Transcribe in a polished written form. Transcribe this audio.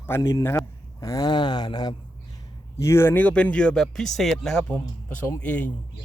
ปลานิลนะครับ นะครับ เหยื่อนี่ก็เป็นเหยื่อแบบพิเศษนะครับ ผมผสมเอง